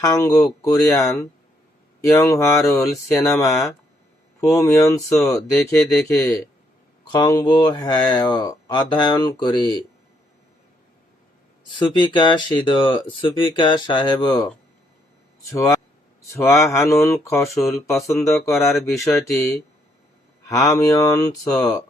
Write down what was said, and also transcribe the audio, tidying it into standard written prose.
হাঙ্গুক Korean ইয়ংহোয়ারুল cinema পোমিয়নসো দেখে দেখে খংবুহেয় অধ্যয়ন করি। সুপিকা সিদো সুপিকা সাহেব ঝোয়াহানুন খসুল পছন্দ করার বিষয়টি হামিয়নস।